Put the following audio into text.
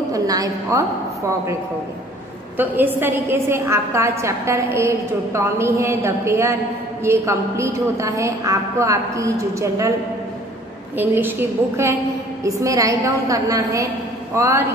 तो नाइफ और फॉर्क लिखोगे। तो इस तरीके से आपका चैप्टर 8 जो टॉमी है the pair, ये कंप्लीट होता है। आपको आपकी जो जनरल इंग्लिश की बुक है इसमें राइट डाउन करना है और।